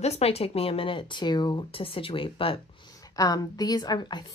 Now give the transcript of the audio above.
This might take me a minute to situate, but these, I